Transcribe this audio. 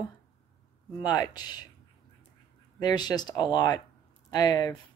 much. There's just a lot. I have